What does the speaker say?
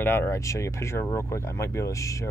It out, or I'd show you a picture of it real quick. I might be able to show.